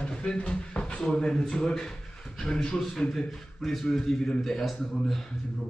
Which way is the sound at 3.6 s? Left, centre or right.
Centre.